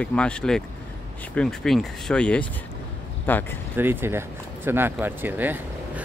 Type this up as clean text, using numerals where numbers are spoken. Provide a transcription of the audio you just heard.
Машлык, шпинг-шпинг, все есть. Так, зрители, цена квартиры.